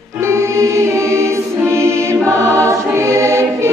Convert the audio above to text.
Ty snímaš hriechy.